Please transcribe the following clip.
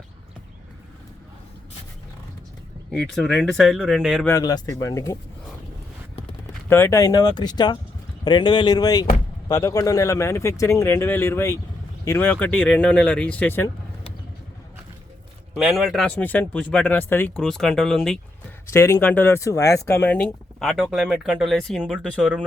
It's రెండు సైడ్లు రెండు ఎయిర్ బ్యాగులు వస్తాయి బండికి. టొయోటా ఇన్నోవా క్రిస్టా, 2020 11వ నెల మ్యానుఫ్యాక్చరింగ్, 2020 21 రెండో నెల registration. Manual transmission, push button వస్తుంది, క్రూజ్ కంట్రోల్ ఉంది, steering controllers, voice commanding, auto climate control AC, inbuilt showroom.